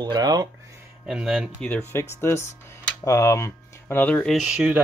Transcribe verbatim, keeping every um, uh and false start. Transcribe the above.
Pull it out and then either fix this. Um, another issue that